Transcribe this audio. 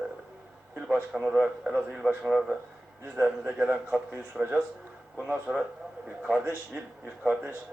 İl başkanı olarak, Elazığ İl Başkanı olarak da biz de elimize gelen katkıyı sunacağız. Bundan sonra bir kardeş il, bir kardeş.